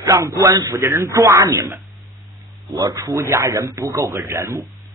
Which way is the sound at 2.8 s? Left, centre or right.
Right.